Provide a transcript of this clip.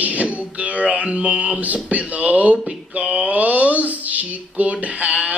Sugar on mom's pillow because she could have.